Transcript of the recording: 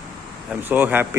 I am so happy.